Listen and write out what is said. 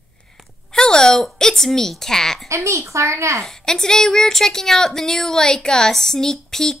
Hello, it's me, Kat. And me, Clarinette. And today we are checking out the new, sneak peek.